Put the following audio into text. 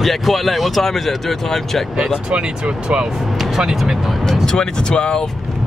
Yeah, quite late. What time is it? Do a time check, brother. It's 20 to 12. 20 to midnight, basically. 20 to 12.